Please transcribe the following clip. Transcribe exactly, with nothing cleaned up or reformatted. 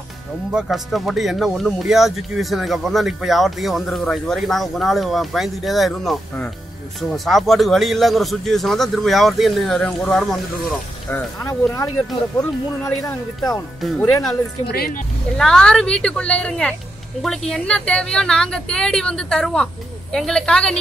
ரொம்ப கஷ்டப்பட்டு என்ன ஒன்றும் முடியாத சுச்சுவேஷனுக்கு அப்புறம் தான் இப்போ வியாபாரத்துக்கே வந்திருக்கிறோம். இது வரைக்கும் நாங்கள் கொஞ்ச நாள் பயந்துக்கிட்டே தான் இருந்தோம். சாப்பாட்டுக்கு வழி இல்லைங்கிற சுச்சுவேஷனில் தான் திரும்ப வியாபாரத்துக்கு ஒரு வாரம் வந்துட்டு இருக்கிறோம். ஆனால் ஒரு நாளைக்கு எடுத்துன்னு வர பொருள் மூணு நாளைக்கு தான் நாங்கள் வித்தாகணும். ஒரே நாளில் விற்க முடியாது. எல்லாரும் வீட்டுக்குள்ள இருங்க. உங்களுக்கு என்ன தேவையோ நாங்க தேடி வந்து தருவோம். எங்களுக்காக.